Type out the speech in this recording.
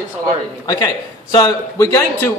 Okay, so we're going to